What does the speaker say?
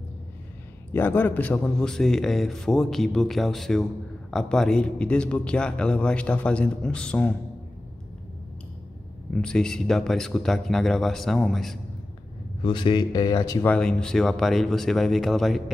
E agora, pessoal, quando você for aqui bloquear o seu aparelho e desbloquear, ela vai estar fazendo um som. Não sei se dá para escutar aqui na gravação, mas se você ativar ela aí no seu aparelho, você vai ver que ela vai